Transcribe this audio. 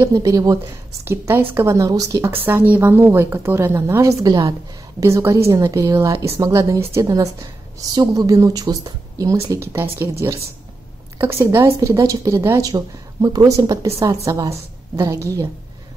Перевод с китайского на русский Оксане Ивановой, которая, на наш взгляд, безукоризненно перевела и смогла донести до нас всю глубину чувств и мыслей китайских дерз. Как всегда, из передачи в передачу мы просим подписаться вас, дорогие.